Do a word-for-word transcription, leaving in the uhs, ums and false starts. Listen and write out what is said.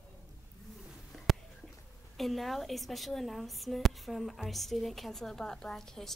And now a special announcement from our student council about Black History.